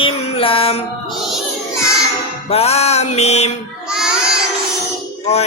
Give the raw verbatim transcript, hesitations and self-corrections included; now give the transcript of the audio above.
লাম বা মিম।